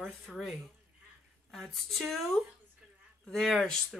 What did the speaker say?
3. That's 2. There's 3.